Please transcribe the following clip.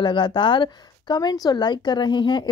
लगातार कमेंट्स और लाइक कर रहे हैं।